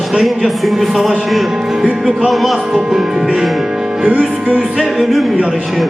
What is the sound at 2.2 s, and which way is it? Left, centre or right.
Speech, centre.